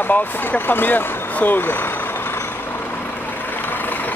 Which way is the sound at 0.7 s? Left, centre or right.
Left.